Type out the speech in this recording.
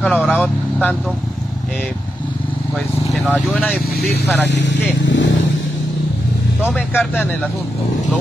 Colaborado tanto, pues que nos ayuden a difundir para que tomen carta en el asunto. Lo